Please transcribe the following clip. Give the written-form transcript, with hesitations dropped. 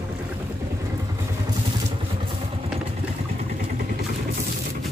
(no speech)